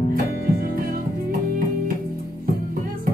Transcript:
Just a little peace in this.